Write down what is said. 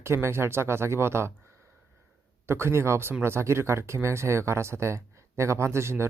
맹세할 자가 자기보다 더 큰 이가 없으므로 자기를 가리켜 맹세하여 가라사대 내가 반드시.